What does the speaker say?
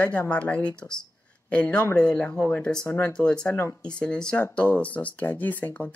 A llamarla a gritos. El nombre de la joven resonó en todo el salón y silenció a todos los que allí se encontraban.